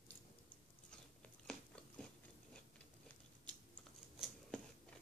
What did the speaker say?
(no speech)